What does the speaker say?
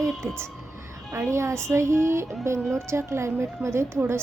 येतेच. आणि असंही बेंगलोरच्या क्लायमेटमध्ये थोडंसं.